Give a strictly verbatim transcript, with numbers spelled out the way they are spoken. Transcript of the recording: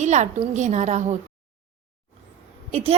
लाटून घेणार आहोत. इथे.